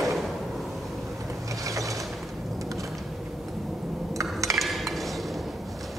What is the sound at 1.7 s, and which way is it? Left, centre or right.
Mechanisms, right.